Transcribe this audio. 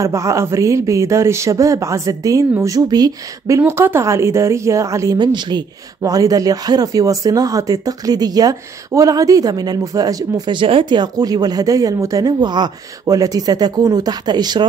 4 أفريل بدار الشباب عز الدين موجوبي بالمقاطعة الإدارية علي منجلي، معرضا للحرف والصناعة التقليدية والعديد من المفاجآت أقول والهدايا المتنوعة، والتي ستكون تحت إشراف.